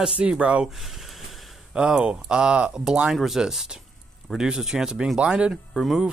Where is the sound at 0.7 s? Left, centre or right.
Centre.